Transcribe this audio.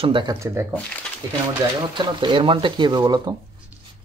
দেখাচ্ছি, দেখো এখানে আমার জায়গা হচ্ছে না, তো এর মানটা কী হবে বলো তো?